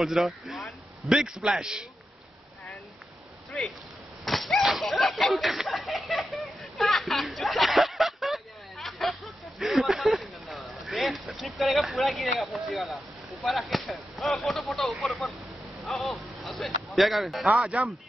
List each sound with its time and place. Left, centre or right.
0.0 s a man's voice: centre
4.2 s a sound: centre
15.8 s speech: centre
17.5 s speech: centre